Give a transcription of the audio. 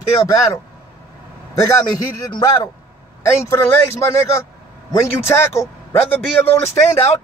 Uphill battle. They got me heated and rattled. Aim for the legs, my nigga. When you tackle, rather be alone to stand out.